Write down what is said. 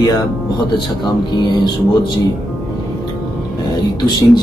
बहुत अच्छा काम किए हैं, सुबोध जी, रितु सिंह।